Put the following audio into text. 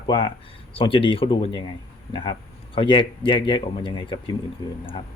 ว่าทรงเจดีย์เขาดูกันยังไงนะครับเขาแยกออกมายังไงกับพิมพ์อื่นๆนะครับ